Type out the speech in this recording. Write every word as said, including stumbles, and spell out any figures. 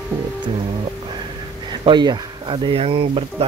Gitu. Oh iya, ada yang bertanya.